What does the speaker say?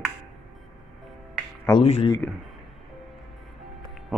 A luz liga.